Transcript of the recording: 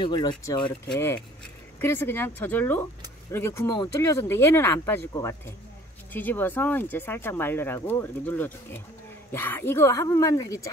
을 넣었죠, 이렇게. 그래서 그냥 저절로 이렇게 구멍은 뚫려졌는데 얘는 안 빠질 것 같아. 뒤집어서 이제 살짝 말르라고 이렇게 눌러줄게요. 야, 이거 화분 만들기.